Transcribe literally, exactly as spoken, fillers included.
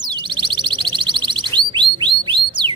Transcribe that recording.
(no speech)